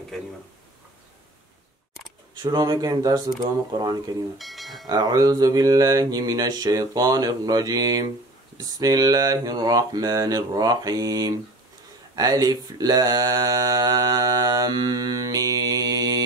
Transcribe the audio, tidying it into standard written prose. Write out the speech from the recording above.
کریم. شروع می‌کنیم درس دوم قرآن کریم. اعوذ بالله من الشیطان الرجیم. بسم الله الرحمن الرحیم. الف لام.